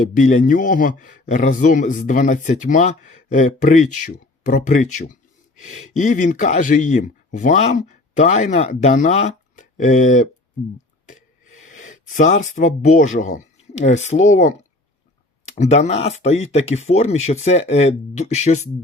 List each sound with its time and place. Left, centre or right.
0.2 s a man's voice: left
11.6 s a sound: left
12.5 s speech: left